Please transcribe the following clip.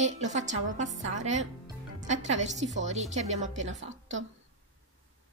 E lo facciamo passare attraverso i fori che abbiamo appena fatto.